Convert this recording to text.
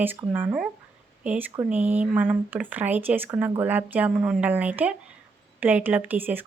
వేసుకున్నాను. వేసుకుని మనం ఇప్పుడు ఫ్రై చేసుకున్న గులాబ్ జామున్ ఉండలను అయితే ప్లేట్లోకి తీసేసుకున్నాను.